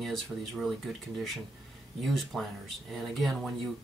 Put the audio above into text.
Is for these really good condition used planters. And again, when you